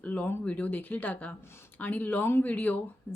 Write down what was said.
Long video देखील टाका आणि लाँग व्हिडिओ.